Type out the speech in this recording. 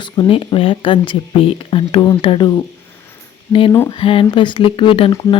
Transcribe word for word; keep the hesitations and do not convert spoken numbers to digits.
చూసుకుని వ్యాక్ అని చెప్పి అంటూ ఉంటాడు. నేను hand wash liquid అనుకున్నాను.